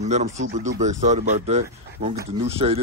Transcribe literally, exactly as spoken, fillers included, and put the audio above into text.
Then I'm super duper excited about that. Gonna get the new shade.